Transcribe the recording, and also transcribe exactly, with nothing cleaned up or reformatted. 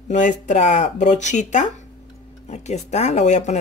Nuestra brochita. Aquí está, la voy a poner.